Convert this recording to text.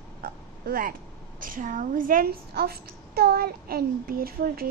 were thousands of tall and beautiful trees.